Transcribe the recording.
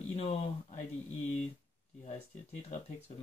Arduino IDE, die heißt hier Tetrapix. Wenn